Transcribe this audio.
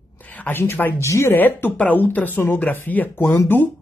A gente vai direto para a ultrassonografia quando?